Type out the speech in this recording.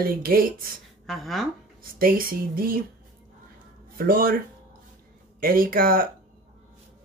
Gates, Ajá. Stacy D, Flor, Erika.